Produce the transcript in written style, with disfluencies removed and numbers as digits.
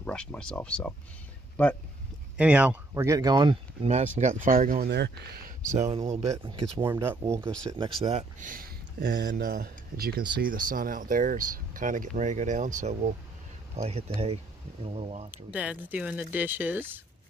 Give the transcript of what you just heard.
Rushed myself. So, but anyhow, we're getting going. And Madison got the fire going there. So in a little bit, it gets warmed up, we'll go sit next to that. And as you can see, the sun out there is kind of getting ready to go down. So we'll probably hit the hay in a little while after. Dad's doing the dishes.